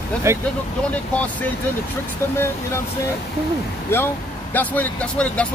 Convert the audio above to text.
Don't they call Satan the trickster man? You know what I'm saying? You know? That's where.